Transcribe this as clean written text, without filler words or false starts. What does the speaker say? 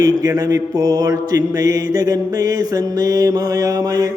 ണമിപ്പോൾ ചിന്മയേ ജഗന്മയേ സന്മയേ മായാമയേ.